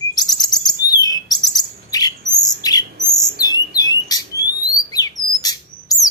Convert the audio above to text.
(no speech)